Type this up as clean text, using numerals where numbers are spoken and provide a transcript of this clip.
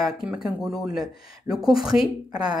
كما كنقولوا le coffret راه.